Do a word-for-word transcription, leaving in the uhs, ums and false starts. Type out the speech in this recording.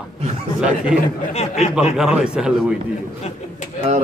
Laakiin cid bal garanaysa ha la weydiiyo.